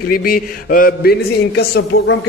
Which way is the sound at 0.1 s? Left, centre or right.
Left.